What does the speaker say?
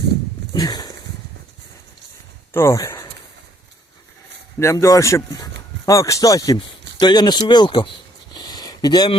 Так. Йдемо далі. А, кстати, то я несу вилка. Йдемо.